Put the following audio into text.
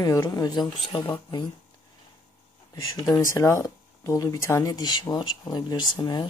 O yüzden kusura bakmayın. Şurada mesela dolu bir tane dişi var. Alabilirsem eğer.